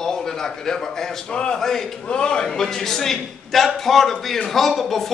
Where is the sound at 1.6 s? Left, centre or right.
Centre.